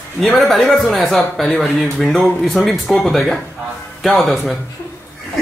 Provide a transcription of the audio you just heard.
ये मैंने पहली बार सुना है ऐसा, पहली बार। ये विंडो, इसमें भी स्कोप होता है क्या? क्या होता है उसमें?